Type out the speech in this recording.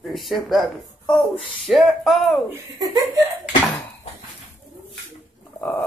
Shit, baby. Oh, shit. Oh.